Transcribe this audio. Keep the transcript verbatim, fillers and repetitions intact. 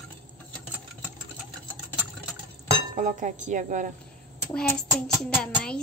Vou colocar aqui agora o restante da maisena.